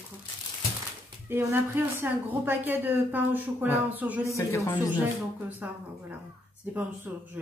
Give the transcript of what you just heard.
Et on a pris aussi un gros paquet de pain au chocolat en surgelé, mais il est en surgel, donc ça, voilà. C'est des pains en surgelé.